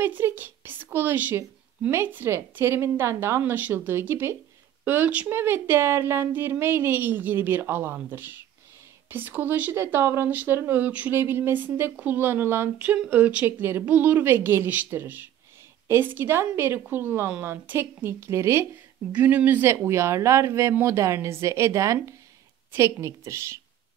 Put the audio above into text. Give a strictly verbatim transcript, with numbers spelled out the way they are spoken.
Metrik psikoloji, metre teriminden de anlaşıldığı gibi ölçme ve değerlendirme ile ilgili bir alandır. Psikolojide davranışların ölçülebilmesinde kullanılan tüm ölçekleri bulur ve geliştirir. Eskiden beri kullanılan teknikleri günümüze uyarlar ve modernize eden tekniktir.